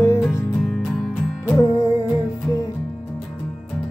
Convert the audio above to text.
Is perfect.